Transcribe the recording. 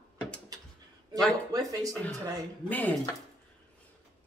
Yeah, like, we're feasting today. Man.